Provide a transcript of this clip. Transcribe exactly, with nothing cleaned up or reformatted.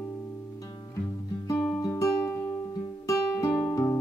(no speech)